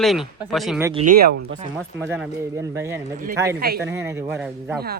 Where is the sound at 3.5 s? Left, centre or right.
Right.